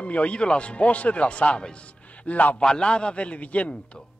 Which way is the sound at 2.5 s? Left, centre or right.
Left.